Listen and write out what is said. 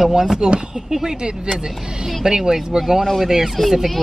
The one school we didn't visit. But anyways, we're going over there specifically.